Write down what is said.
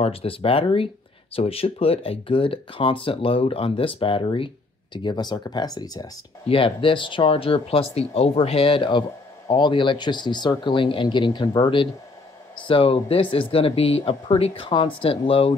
Charge this battery, so it should put a good constant load on this battery to give us our capacity test. You have this charger plus the overhead of all the electricity circling and getting converted. So this is going to be a pretty constant load.